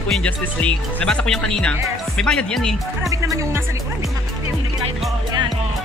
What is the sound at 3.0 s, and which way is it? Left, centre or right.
Music, centre.